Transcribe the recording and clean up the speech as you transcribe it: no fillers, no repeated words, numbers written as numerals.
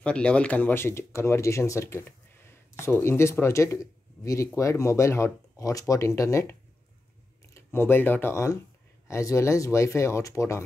For level conversion circuit. So in this project we required mobile hotspot internet, mobile data on, as well as Wi-Fi hotspot on.